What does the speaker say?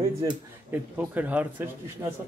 Եւ այդ փոքր հարցեր, ճիշտն ասած։